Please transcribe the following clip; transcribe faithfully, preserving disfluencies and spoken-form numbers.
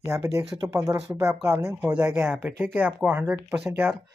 यहाँ पे देख सकते हो पंद्रह सौ रुपये आपका अर्निंग हो जाएगा यहाँ पे, ठीक है। आपको हंड्रेड परसेंट यार।